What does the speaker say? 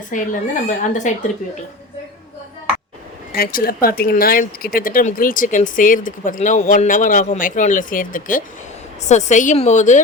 சைட்லேருந்து நம்ம அந்த சைடு திருப்பி வைக்கலாம். ஆக்சுவலாக பார்த்தீங்கன்னா கிட்டத்தட்ட நம்ம கிரில் சிக்கன் செய்கிறதுக்கு பார்த்தீங்கன்னா 1 ஹவர் ஆகும் மைக்ரோவனில் செய்கிறதுக்கு. ஸோ செய்யும்போது.